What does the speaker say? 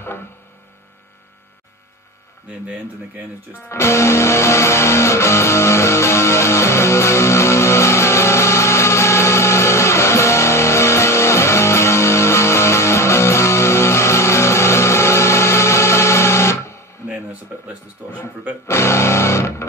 Then the ending again is just. And then there's a bit less distortion for a bit.